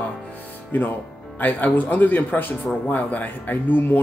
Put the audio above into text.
You know, I was under the impression for a while that I knew more